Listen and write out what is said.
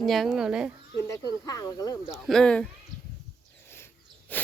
ยังแล้วแหละ ขึ้นได้ครึ่งข้างแล้วก็เริ่มดอก เออ